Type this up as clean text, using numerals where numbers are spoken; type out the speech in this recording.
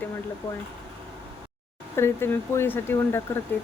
म्हटलं पोळ्या. तर इथे मी पोळीसाठी उंडा करते.